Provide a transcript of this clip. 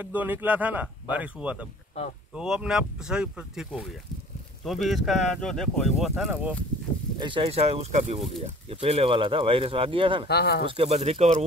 एक दो निकला था ना, बारिश हुआ तब, तो वो अपने आप सही ठीक हो गया। तो भी इसका जो देखो वो था ना, वो ऐसा ऐसा उसका भी हो गया। ये पहले वाला था, वायरस आ गया था ना, उसके बाद रिकवर।